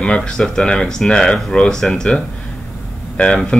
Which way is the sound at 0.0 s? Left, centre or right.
Centre.